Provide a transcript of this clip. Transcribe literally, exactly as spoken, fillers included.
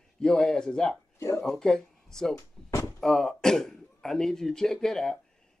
Your ass is out. Yep. Okay? So uh, I need you to check that out.